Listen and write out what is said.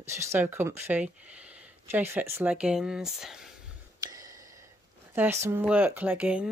It's just so comfy. Japhett's leggings. There's some work leggings.